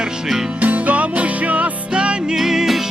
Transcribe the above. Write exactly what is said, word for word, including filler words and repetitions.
Перший, тому що останній.